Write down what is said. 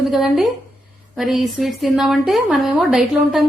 కదండి. మరి ఈ స్వీట్స్ తిందామంటే మనమేమో డైట్లో ఉంటాం.